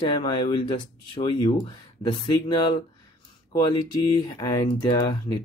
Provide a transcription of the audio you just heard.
Time I will just show you the signal quality and the